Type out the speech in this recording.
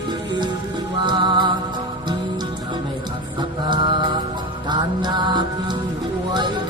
วิวา พี่จะไม่ขัดศรัทธา การดาพี่อวย